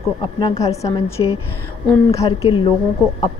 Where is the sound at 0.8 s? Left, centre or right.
Centre.